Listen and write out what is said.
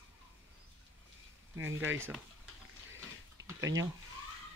Ayan guys, oh. Kita nyo.